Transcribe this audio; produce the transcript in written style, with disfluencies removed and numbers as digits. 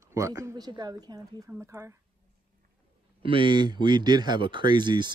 What? Do you think we should grab the canopy from the car? I mean, we did have a crazy